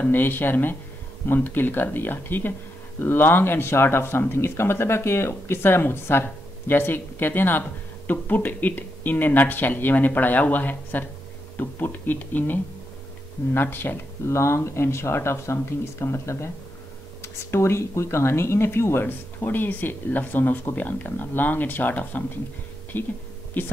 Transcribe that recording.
नए शहर में मुंतकिल कर दिया, ठीक है। Long and short of something, इसका मतलब है कि किस्सा मुख्तसर, जैसे कहते हैं ना आप to put it in a nutshell, ये मैंने पढ़ाया हुआ है sir, to put it in a nutshell, long and short of something, इसका मतलब है स्टोरी, कोई कहानी इन a few words, थोड़े से लफ्ज़ों में उसको बयान करना, long and short of something, ठीक है। किस्सा।